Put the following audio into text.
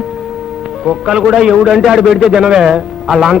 కుక్కలు కూడా ఎవడంటే ఆడు పెడితే తినవే. ఆ.